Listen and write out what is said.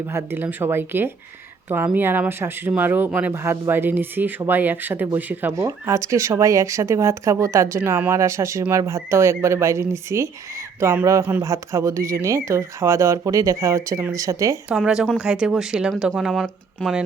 ভাত দিলাম সবাইকে। তো আমি আর আমার শাশুড়ি মারও মানে ভাত বাইরে নিছি, সবাই একসাথে বসে খাবো। আজকে সবাই একসাথে ভাত খাবো, তার জন্য আমার আর শাশুড়ি মার ভাতটাও একবারে বাইরে নিছি। তো আমরাও এখন ভাত খাবো দুজনে। তো খাওয়া দাওয়ার পরেই দেখা হচ্ছে তোমাদের সাথে। তো আমরা যখন খাইতে বসছিলাম তখন আমার মানে